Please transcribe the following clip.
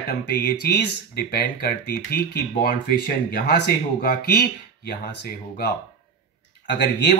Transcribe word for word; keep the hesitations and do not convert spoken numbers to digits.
Atom पे ये चीज डिपेंड करती थी कि बॉन्ड फिशन यहां से होगा कि यहां से होगा। अगर ये।